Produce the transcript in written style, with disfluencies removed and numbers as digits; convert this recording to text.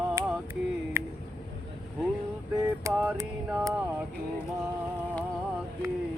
ভুলতে পারি না তোমাকে।